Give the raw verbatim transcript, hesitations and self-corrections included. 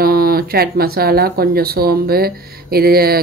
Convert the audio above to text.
Chat masala, கொஞ்சம் சோம்பு, இது.